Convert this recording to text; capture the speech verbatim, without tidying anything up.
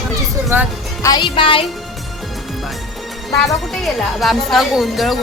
आमची सुरुवात. आई, बाय. बाबा कुठे गेला? बाबा गोंधळ.